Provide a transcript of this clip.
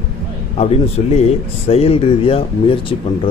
அப்படின்னு சொல்லி செயல் ரீதியாக முயற்சி பண்ணுறது.